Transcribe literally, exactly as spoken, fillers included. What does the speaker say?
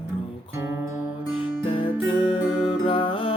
รอคอยแต่เธอรั